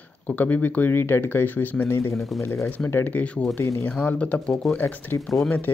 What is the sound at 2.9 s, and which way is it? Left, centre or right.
Speech, left.